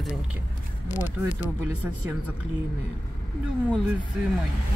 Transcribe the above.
Вот, у этого были совсем заклеенные. Думала, мой.